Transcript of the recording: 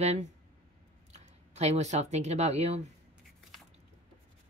Playing with self, thinking about you.